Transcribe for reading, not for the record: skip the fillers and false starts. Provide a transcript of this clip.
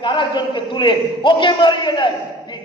আরেকজনকে তুলে ওকে মারিয়ে দেয়।